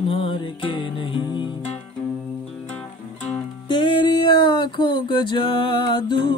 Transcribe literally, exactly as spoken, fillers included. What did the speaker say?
हार के नहीं। तेरी आंखों का जादू।